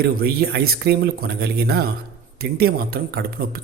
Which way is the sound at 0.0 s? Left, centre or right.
Right.